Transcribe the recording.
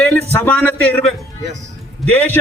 ಸಮಾನತೆ ಇರಬೇಕು. ದೇಶ.